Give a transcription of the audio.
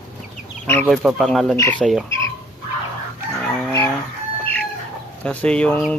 Ano ba ipapangalan ko sa'yo? Kasi yung